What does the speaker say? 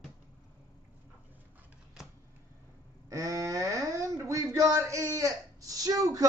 And we've got a two